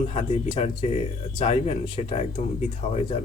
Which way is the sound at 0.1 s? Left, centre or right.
Left.